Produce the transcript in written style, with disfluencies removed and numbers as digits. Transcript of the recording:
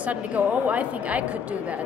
Suddenly go, oh, I think I could do that.